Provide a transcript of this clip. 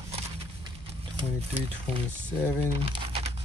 23, 27.